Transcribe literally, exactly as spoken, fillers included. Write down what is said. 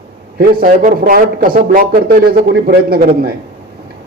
हे cyber fraud कसं block करता येईल याचा कोणी प्रयत्न करत नाही.